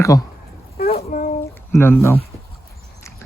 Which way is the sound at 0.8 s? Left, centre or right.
Left.